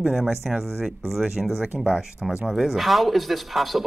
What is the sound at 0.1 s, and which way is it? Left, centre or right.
Speech, centre.